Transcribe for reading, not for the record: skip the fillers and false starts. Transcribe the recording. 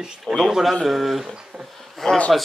Donc voilà le principe.